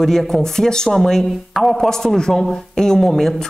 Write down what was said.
Confia sua mãe ao apóstolo João em um momento.